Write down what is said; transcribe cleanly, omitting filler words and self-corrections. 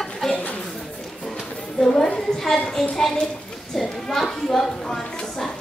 The workers have intended to lock you up on sight.